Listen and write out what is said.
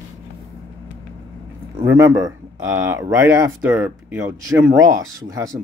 Remember, right after, Jim Ross, who hasn't